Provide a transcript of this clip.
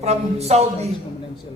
From Saudi.